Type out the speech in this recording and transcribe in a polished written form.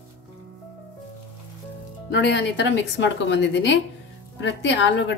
ನೋಡಿ, ನಾನು ಈ ಥರ ಮಿಕ್ಸ್ ಮಾಡ್ಕೊಂಬಂದಿದ್ದೀನಿ. ಪ್ರತಿ ಆಲೂಗಡ್ಡೆ.